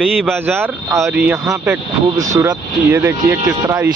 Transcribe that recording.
बाजार और यहाँ पे खूबसूरत ये देखिए किस तरह।